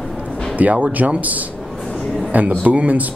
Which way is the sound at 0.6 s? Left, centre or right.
Right.